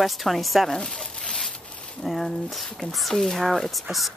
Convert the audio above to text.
West 27th, and you can see how it's a